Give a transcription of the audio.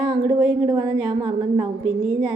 അങ്ങോട്ട് പോയി ഇങ്ങോട്ട് വന്നാൽ ഞാൻ മറന്നിട്ടുണ്ടാവും. പിന്നെയും ഞാൻ.